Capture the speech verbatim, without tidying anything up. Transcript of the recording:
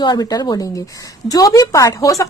Orbital बोलेंगे। जो भी पार्ट हो सकता।